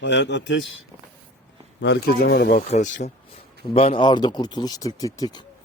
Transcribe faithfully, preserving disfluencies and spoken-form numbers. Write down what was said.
Hayat Ateş. Merkeze merhaba arkadaşlar. Ben Arda Kurtuluş, tık tık tık.